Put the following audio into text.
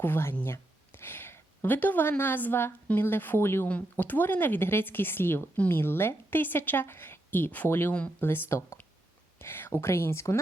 Кування. Видова назва міллефоліум утворена від грецьких слів мілле – тисяча і фоліум – листок. Українську